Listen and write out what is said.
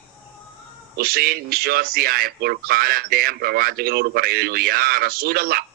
ഹുസൈൻ വിശ്വാസിയായപ്പോൾ ഖാല, അദ്ദേഹം പ്രവാചകനോട് പറയുന്നു, യാ റസൂലല്ലാഹ്.